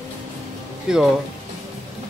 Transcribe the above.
呢個。